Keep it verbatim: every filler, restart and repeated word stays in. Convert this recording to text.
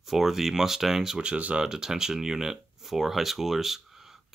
For the Mustangs, which is a detention unit for high schoolers.